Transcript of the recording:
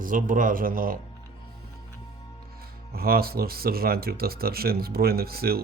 Зображено гасло сержантів та старшин Збройних сил.